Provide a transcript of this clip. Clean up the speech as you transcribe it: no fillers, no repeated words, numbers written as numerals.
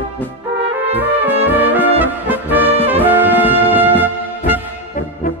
(no speech)